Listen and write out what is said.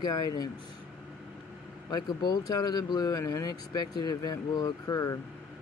Guidance. Like a bolt out of the blue, an unexpected event will occur.